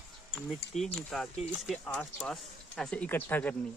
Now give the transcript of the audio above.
मिट्टी निकाल के इसके आसपास ऐसे इकट्ठा करनी है।